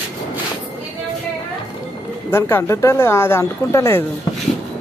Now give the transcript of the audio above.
దానికి అంటుటలేదు, అది అంటుకుంటలేదు.